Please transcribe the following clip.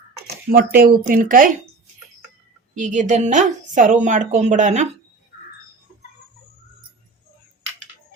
ಮೊಟ್ಟೆ ಉಪ್ಪಿನಕಾಯಿ. ಈಗ ಇದನ್ನು ಸರ್ವ್ ಮಾಡ್ಕೊಂಬಿಡೋಣ.